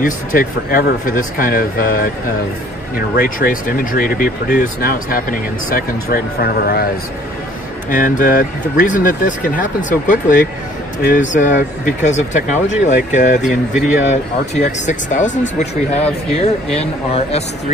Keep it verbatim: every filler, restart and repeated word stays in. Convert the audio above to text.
It used to take forever for this kind of, uh, of you know, ray-traced imagery to be produced. Now it's happening in seconds right in front of our eyes. And uh, the reason that this can happen so quickly is uh, because of technology like uh, the NVIDIA R T X six thousands, which we have here in our S three.